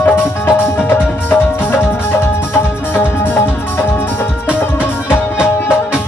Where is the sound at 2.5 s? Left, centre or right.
Left.